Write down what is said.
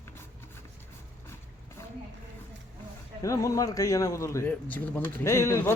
ಏನೋ ಮುಂದೆ ಮಾಡ್ರಿ, ಕೈ ಏನಾಗೋದಿಲ್ಲ ರೀ. ಜಿಗದು ಬಂದತ್ರಿ. ಏ, ಇಲ್ಲ ಇಲ್ಲ.